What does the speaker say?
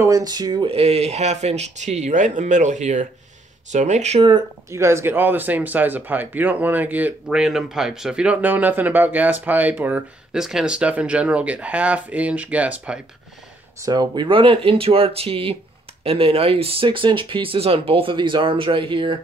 Go into a half-inch T right in the middle here. So make sure you guys get all the same size of pipe. You don't want to get random pipe. So if you don't know nothing about gas pipe or this kind of stuff in general, get half-inch gas pipe. So we run it into our T, and then I use 6-inch pieces on both of these arms right here.